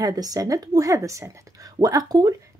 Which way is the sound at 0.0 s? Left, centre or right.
Right.